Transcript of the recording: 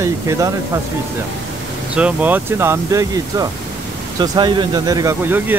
이 계단을 탈 수 있어요. 저 멋진 암벽이 있죠. 저 사이로 이제 내려가고 여기에.